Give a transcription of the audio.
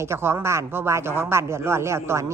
เจ้าของบ้าน เพราะว่าเจ้าของบ้านเดือดร้อนแล้วตอน